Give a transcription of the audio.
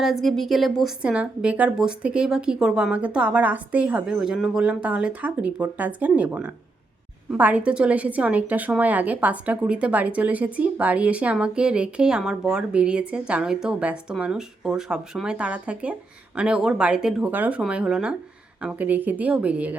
আজকে বিকেলে বসছে না, বেকার বসে থেকেই বা কী করবো, আমাকে তো আবার আসতেই হবে। ওই জন্য বললাম তাহলে থাক, রিপোর্টটা আজকে আর নেবো না। বাড়িতে চলে এসেছি অনেকটা সময় আগে, 5টা 20-তে বাড়ি চলে এসেছি। বাড়ি এসে আমাকে রেখেই আমার বর বেরিয়েছে। জানোই তো ও ব্যস্ত মানুষ, ওর সব সময় তাড়া থাকে, মানে ওর বাড়িতে ঢোকারও সময় হলো না, আমাকে রেখে দিয়ে ও বেরিয়ে গেল।